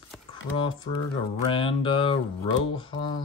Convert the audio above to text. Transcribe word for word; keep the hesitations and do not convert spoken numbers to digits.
Crawford, Aranda, Rojas.